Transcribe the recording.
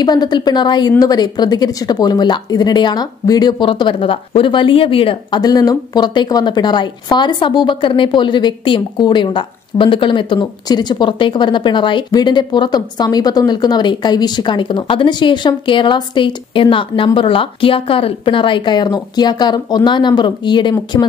ഈ ബന്ധത്തിൽ പിണറായി ഇന്നുവരെ പ്രതികരിച്ചിട്ട് പോലുമില്ല. ഇതിനിടെയാണ് വീഡിയോ പുറത്തുവരുന്നത്. ഒരു വലിയ വീട്, അതിൽ നിന്നും പുറത്തേക്ക് വന്ന പിണറായി. ഫാരിസ് അബൂബക്കറിനെ പോലൊരു വ്യക്തിയും കൂടെയുണ്ട്. ബന്ധുക്കളും എത്തുന്നു. ചിരിച്ചു പുറത്തേക്ക് വരുന്ന പിണറായി വീടിന്റെ പുറത്തും സമീപത്തും നിൽക്കുന്നവരെ കൈവീശി കാണിക്കുന്നു. അതിനുശേഷം കേരള സ്റ്റേറ്റ് എന്ന നമ്പറുള്ള കിയാക്കാറിൽ പിണറായി കയറുന്നു. കിയാക്കാറും ഒന്നാം നമ്പറും ഈയിടെ മുഖ്യമന്ത്രി.